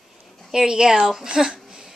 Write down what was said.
Here you go.